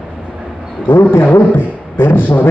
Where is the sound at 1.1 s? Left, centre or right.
Left.